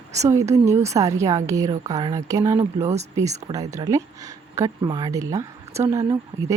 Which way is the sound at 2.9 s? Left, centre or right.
Right.